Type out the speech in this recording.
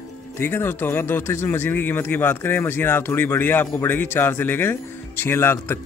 ठीक है दोस्तों, अगर दोस्तों इस मशीन की कीमत की बात करें, मशीन आप थोड़ी बड़ी है, आपको पड़ेगी 4 से लेकर 6 लाख तक।